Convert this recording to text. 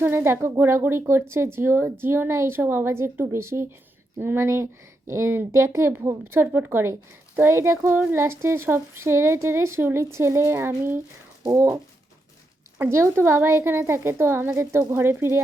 পিছনে দেখো ঘোরাঘুরি করছে জিও। জিও না এইসব আওয়াজ একটু বেশি মানে দেখে ছটফট করে। তো এই দেখো লাস্টে সব সেরে টেরে শিউলির ছেলে, আমি, ও, যেহেতু বাবা এখানে থাকে তো আমাদের তো ঘরে ফিরে।